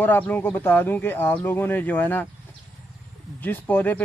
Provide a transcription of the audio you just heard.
और आप लोगों को बता दूं कि आप लोगों ने जो है ना जिस पौधे पे।